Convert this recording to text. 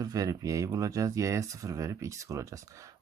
Verip y'yi bulacağız. Y'ye 0 verip x bulacağız.